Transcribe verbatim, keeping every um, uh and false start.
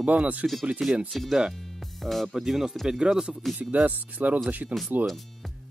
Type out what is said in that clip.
Труба у нас сшитый полиэтилен, всегда под девяносто пять градусов и всегда с кислородозащитным слоем.